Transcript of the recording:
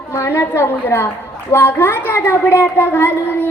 मानाचा मुजरा. वाघाच्या जबड्यात घालून.